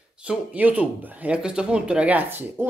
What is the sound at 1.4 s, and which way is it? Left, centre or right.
Speech, centre.